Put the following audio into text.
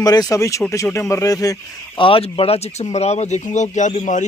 मरे, सभी छोटे छोटे मर रहे थे। आज बड़ा चिक्स मरा, मैं देखूंगा क्या बीमारी।